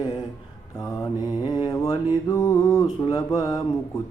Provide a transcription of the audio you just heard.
ತಾನೇ ಒಲಿದು ಸುಲಭ.